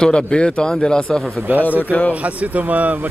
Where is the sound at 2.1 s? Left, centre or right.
Right.